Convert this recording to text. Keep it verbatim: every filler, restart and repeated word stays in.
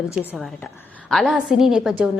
పనిచేసేవారట. అలా సినీ నేపథ్యం ఉన్న.